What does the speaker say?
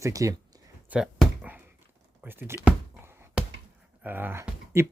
Такі. Це ось такі. І